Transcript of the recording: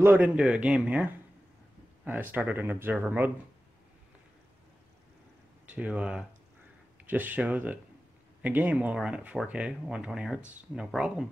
Load into a game here. I started in observer mode to just show that a game will run at 4K, 120 Hz, no problem.